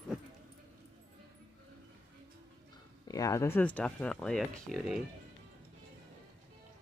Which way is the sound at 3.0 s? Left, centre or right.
Centre.